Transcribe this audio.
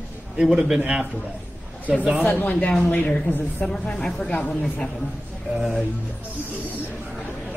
It would have been after that. So Because the sun went down later because it's summertime. I forgot when this happened. Yes.